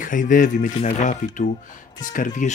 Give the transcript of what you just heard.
Χαϊδεύει με την αγάπη του τις καρδιές.